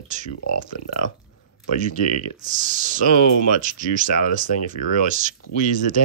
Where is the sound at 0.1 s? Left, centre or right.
Centre.